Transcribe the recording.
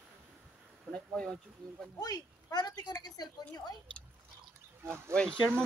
Connect mo yung kanya. Uy, paano ti connect yung cellphone niyo, oy? Ah, wait. Share mo.